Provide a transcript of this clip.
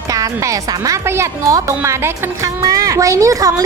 กัน แต่สามารถประหยัดงบลงมาได้ค่อนข้างมาก ไวนิลทอง